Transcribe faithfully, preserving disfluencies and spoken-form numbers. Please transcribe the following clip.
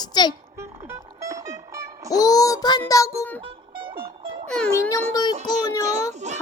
진짜. 오, 판다곰. 음, 인형도 있군요.